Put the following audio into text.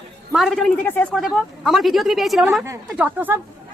মা ভেবেছে আমি নিজেকে শেষ করে দেবো। আমার ভিডিও তুমি পেয়েছিলে না মা? যত সব।